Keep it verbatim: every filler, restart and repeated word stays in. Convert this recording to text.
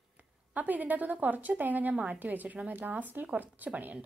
അപ്പോൾ ഇതിന്റെ അകത്തുനിന്ന് കുറച്ച് തേങ്ങ ഞാൻ മാറ്റി വെച്ചിട്ടുണ്ട്. ലാസ്റ്റിൽ കുറച്ച് പണിയുണ്ട്.